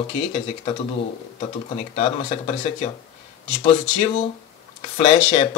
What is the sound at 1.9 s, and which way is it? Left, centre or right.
Speech, left.